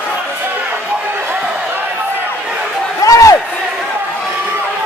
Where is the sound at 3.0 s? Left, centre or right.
Left.